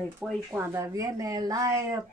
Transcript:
Después cuando viene el aire.